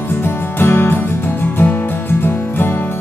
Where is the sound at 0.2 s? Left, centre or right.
Left.